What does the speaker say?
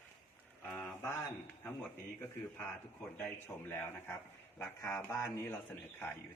บ้านทั้งหมดนี้ก็คือพาทุกคนได้ชมแล้วนะครับ ราคาบ้านนี้เราเสนอขายอยู่